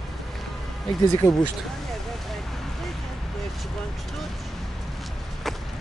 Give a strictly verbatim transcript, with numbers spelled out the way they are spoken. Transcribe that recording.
É que tens aquele busto. Olha, estes bancos todos.